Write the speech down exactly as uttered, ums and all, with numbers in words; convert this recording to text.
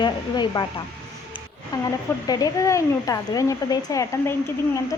വൈബാട്ടാ. അങ്ങനെ ഫുഡടിയൊക്കെ കഴിഞ്ഞു കേട്ടോ. അത് കഴിഞ്ഞപ്പോൾ ദേ ചേട്ടൻ ദേ എനിക്കിത് ഇങ്ങനത്തെ.